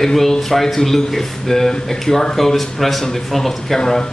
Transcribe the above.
It will try to look if a QR code is present in front of the camera.